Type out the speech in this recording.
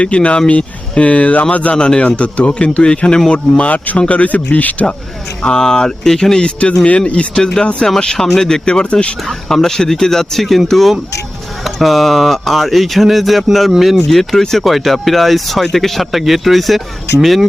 কি না আমি আমার জানা নেই অন্তত। কিন্তু এখানে মোট মাঠ সংখ্যা রয়েছে 20টা। আর এখানে স্টেজ, মেন স্টেজটা হচ্ছে আমার সামনে দেখতে পাচ্ছেন, আমরা সেদিকে যাচ্ছি কিন্তু। আর এইখানে যে আপনার মেন গেট রয়েছে কয়টা, প্রায় 6 থেকে 7টা গেট রয়েছে মেন।